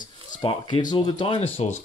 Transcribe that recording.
Spark gives all the dinosaurs.